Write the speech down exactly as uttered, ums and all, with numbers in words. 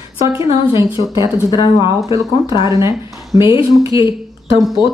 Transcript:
Só que não, gente, o teto de drywall, pelo contrário, né? Mesmo que tampou